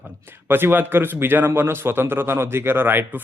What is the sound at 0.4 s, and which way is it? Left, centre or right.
A man's voice, right.